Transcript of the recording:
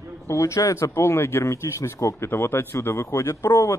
Получается полная герметичность кокпита. Вот отсюда выходит провод.